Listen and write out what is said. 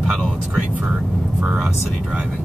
Pedal. It's great for city driving.